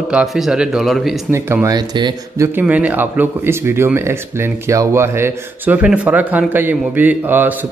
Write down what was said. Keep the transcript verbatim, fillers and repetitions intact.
काफ़ी सारे डॉलर भी इसने कमाए थे, जो कि मैंने आप लोग को इस वीडियो में एक्सप्लेन किया हुआ है। सो फ्रेंड, फराह खान का ये मूवी।